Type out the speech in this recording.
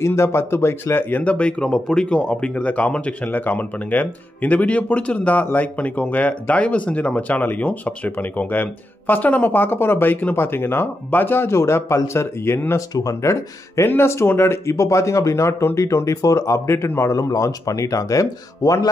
இந்த 10 பைக்ஸில் எந்த பைக் ரொம்ப பிடிக்கும் அப்படிங்கிறத காமெண்ட் செக்ஷனில் காமெண்ட் பண்ணுங்க. இந்த வீடியோ பிடிச்சிருந்தா லைக் பண்ணிக்கோங்க. தயவு செஞ்சு நம்ம சேனலையும் சப்ஸ்கிரைப் பண்ணிக்கோங்க. ஃபர்ஸ்ட்டாக நம்ம பார்க்க போகிற பைக்னு பார்த்தீங்கன்னா பஜாஜோட பல்சர் NS 200. NS 200 இப்போ பார்த்தீங்க அப்படின்னா 2024 அப்டேட்டட் மாடலும் லான்ச் பண்ணிட்டாங்க. 1.